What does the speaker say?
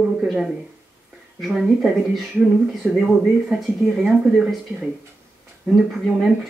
Que jamais. Joannitte avait les genoux qui se dérobaient, fatiguée rien que de respirer. Nous ne pouvions même plus.